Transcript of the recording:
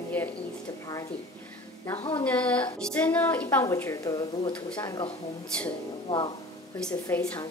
Year Eve 的 party。然后呢，女生呢，一般我觉得如果涂上一个红唇的话，会是非常。